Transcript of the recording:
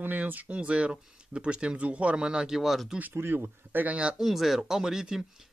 Belenenses 1-0. Depois temos o Horman Aguilar do Estoril a ganhar 1-0 ao Marítimo.